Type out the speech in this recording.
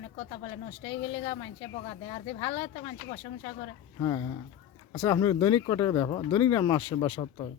কথা বলে নষ্ট হয়ে গেলে গা মানুষে বকা দেয়, আর যে ভালো হয় তো মানুষ প্রশংসা করে। হ্যাঁ হ্যাঁ। আচ্ছা, আপনি দৈনিক ক টাকা দেওয়া? দৈনিক না মাসে বা সপ্তাহে?